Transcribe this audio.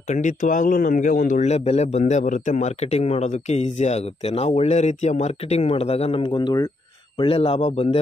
ಖಂಡಿತವಾಗ್ಲೂ ನಮಗೆ ಒಂದು ಒಳ್ಳೆ ಬೆಲೆ ಬಂದೇ ಬರುತ್ತೆ. ಮಾರ್ಕೆಟಿಂಗ್ ಮಾಡೋದಕ್ಕೆ ಈಸಿ ಆಗುತ್ತೆ. ನಾವು ಒಳ್ಳೆ ರೀತಿಯ ಮಾರ್ಕೆಟಿಂಗ್ ಮಾಡಿದಾಗ ನಮಗೊಂದು ಒಳ್ಳೆ ಲಾಭ ಬಂದೇ.